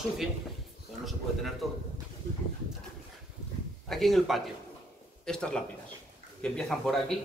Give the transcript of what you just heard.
Sucia, pero no se puede tener todo. Aquí en el patio, estas lápidas, que empiezan por aquí.